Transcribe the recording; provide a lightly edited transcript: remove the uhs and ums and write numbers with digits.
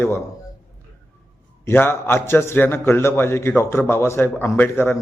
ह्या आजच्या स्त्रियांना कळलं पाहिजे की डॉक्टर बाबासाहेब आंबेडकरांनी.